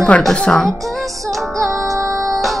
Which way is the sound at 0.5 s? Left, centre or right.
Centre.